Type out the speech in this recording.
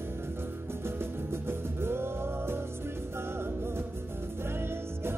Oh, sweet mama, daddy's got.